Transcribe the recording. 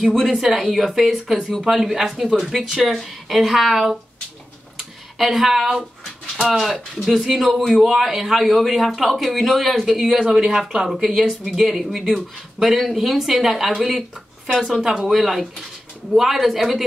He wouldn't say that in your face because he'll probably be asking for a picture, and how does he know who you are and how you already have clout. Okay, we know you guys already have clout. Okay, yes, we get it, we do. But then him saying that, I really felt some type of way, like, why does everything